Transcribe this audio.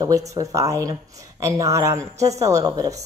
The wicks were fine and not just a little bit of